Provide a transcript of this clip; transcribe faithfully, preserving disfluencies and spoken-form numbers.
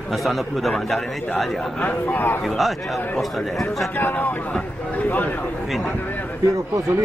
Non sanno più dove andare in Italia, dicono: ah, c'è un posto all'estero, c'è che vado anch'io. Quindi. Piero Cosolini.